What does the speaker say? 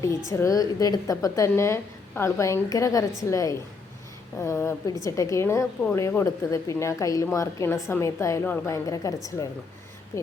Teacher ഇതെടുത്തപ്പോൾ തന്നെ ആൾ ഭയങ്കര കരച്ചിലായി. പിടിച്ചിട്ടൊക്കെയാണ് polio കൊടുത്തത്. പിന്നെ ആ കയ്യിൽ മാർക്ക് ചെയ്യണ സമയത്തായാലും ആൾ ഭയങ്കര കരച്ചിലായിരുന്നു.